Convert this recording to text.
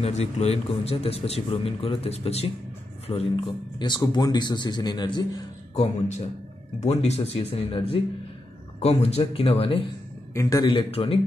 Energy क्लोरिनको हुन्छ, त्यसपछि ब्रोमिनको र त्यसपछि फ्लोरिनको। यसको bond dissociation energy कम हुन्छ। Bond dissociation energy कम हुन्छ किनभने इन्टर इलेक्ट्रोनिक।